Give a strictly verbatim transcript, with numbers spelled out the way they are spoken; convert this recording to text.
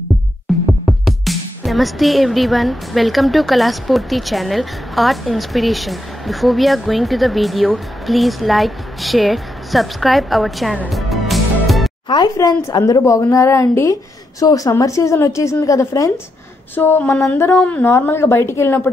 Namaste everyone, welcome to Kalaspurti channel, Art Inspiration. Before we are going to the video, please like, share, subscribe our channel. Hi friends, అందరూ బాగున్నారా అండి? So summer season వచ్చేసింది కదా friends. So మనందరం నార్మల్గా బయటికి వెళ్ళినప్పుడు.